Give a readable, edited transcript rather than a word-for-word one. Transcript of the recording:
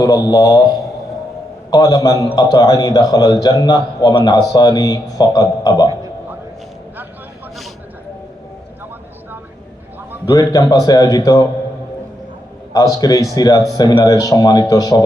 الله قال من أطاعني دخل الجنة ومن عصاني فقد أبى। Duet ক্যাম্পাসে আয়োজিত আজকের এই সিরাত সেমিনারের সম্মানিত।